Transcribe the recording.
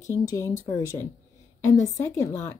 King James Version. And the second lot